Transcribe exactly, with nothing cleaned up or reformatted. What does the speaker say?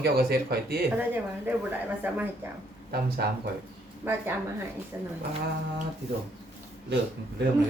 เจ้าก็เซ็ตข่อยติ อะไรจะว่าได้บ่ได้ว่าสามารถให้เจ้า ต่ำสามข่อย ว่าจะเอามาให้ซะหน่อย ป้าดที่โดเลิกเริ่มเลย